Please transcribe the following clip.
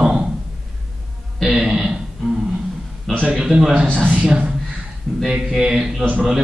No sé, yo tengo la sensación de que los problemas